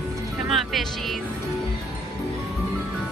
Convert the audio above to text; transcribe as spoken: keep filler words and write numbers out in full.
Come on, fishies.